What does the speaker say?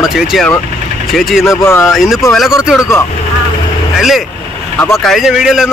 ചേച്ചിയാണ്. ചേച്ചി ഇന്നിപ്പോ വില കുറച്ച് കൊടുക്കുക അല്ലേ? അപ്പൊ കഴിഞ്ഞ വീഡിയോയിലൊന്നും.